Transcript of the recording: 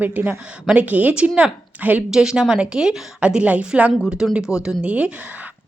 పెట్టినా, మనకి ఏ చిన్న హెల్ప్ చేసినా మనకి అది లైఫ్ లాంగ్ గుర్తుండిపోతుంది.